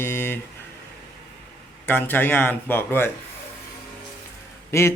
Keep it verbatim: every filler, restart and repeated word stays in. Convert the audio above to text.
การใช้งานบอกด้วย นี่